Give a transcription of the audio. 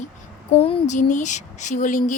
কোন জিনিস শিবলিঙ্গে।